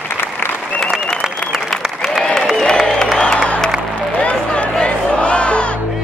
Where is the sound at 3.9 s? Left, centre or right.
Left.